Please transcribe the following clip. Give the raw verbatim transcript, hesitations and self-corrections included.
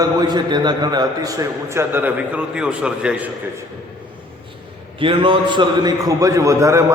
હોય છે, તેના કારણે અતિશય ઊંચા દરે વિકૃતિઓ સર્જાઈ શકે છે. કિરણોત્સર્ગની ખૂબ જ વધારે.